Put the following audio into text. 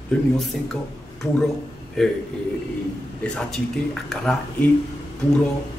2,5 millions pour les activités à Kara et pour.